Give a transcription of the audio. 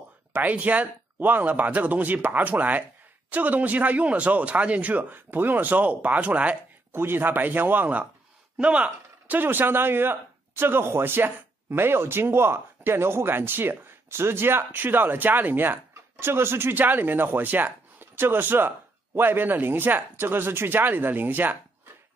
白天忘了把这个东西拔出来，这个东西他用的时候插进去，不用的时候拔出来，估计他白天忘了。那么这就相当于这个火线没有经过电流互感器，直接去到了家里面。这个是去家里面的火线，这个是外边的零线，这个是去家里的零线。